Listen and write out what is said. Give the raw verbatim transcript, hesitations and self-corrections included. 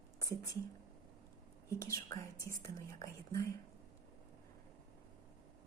Це ті, які шукають істину, яка єднає.